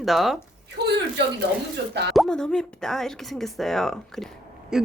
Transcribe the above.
더 효율적이 너무 좋다. 어머, 너무 예쁘다. 이렇게 생겼어요. 그리고.